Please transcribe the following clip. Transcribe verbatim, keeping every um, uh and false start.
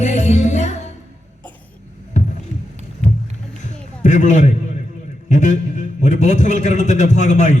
പ്രിയമുള്ളവരെ, ഇത് ഒരു ബോധവൽക്കരണത്തിന്റെ ഭാഗമായി.